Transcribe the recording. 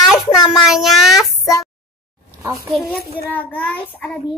Guys, namanya. Oke, lihat gerak guys, ada.